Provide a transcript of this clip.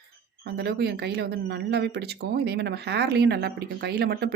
அந்தளவுக்கு என் கையில் வந்து நல்லாவே பிடிச்சிக்கும். இதே மாதிரி நம்ம ஹேர்லேயும் நல்லா பிடிக்கும். கையில் மட்டும்.